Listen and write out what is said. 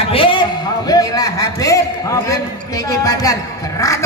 Habib, inilah Habib dengan tinggi badan.